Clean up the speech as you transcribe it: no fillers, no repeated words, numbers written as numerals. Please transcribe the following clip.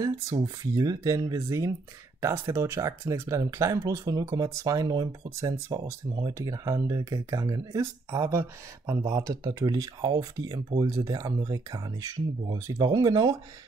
Allzu viel, denn wir sehen, dass der deutsche Aktienindex mit einem kleinen Plus von 0,29% zwar aus dem heutigen Handel gegangen ist, aber man wartet natürlich auf die Impulse der amerikanischen Wall Street. Warum genau?